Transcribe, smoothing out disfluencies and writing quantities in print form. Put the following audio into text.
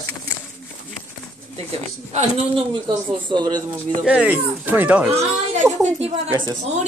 Take the Ah, no, no me alcanzó sobre, se me olvidó. Yay! $20. Ay, yo que te iba a dar. Gracias.